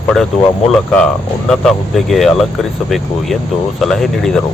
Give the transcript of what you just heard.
ಪಡೆಯುವ ಮೂಲಕ ಉನ್ನತ ಹುದ್ದೆಗೆ ಅಲಂಕರಿಸಬೇಕು ಎಂದು ಸಲಹೆ ನೀಡಿದರು.